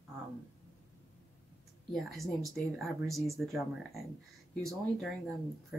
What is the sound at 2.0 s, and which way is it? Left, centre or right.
Speech, centre.